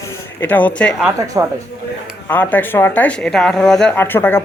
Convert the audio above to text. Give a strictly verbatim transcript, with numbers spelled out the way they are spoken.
এটা হচ্ছে আট একশো আঠাশ, আট একশো আঠাশ, এটা আঠারো হাজার আটশো টাকা।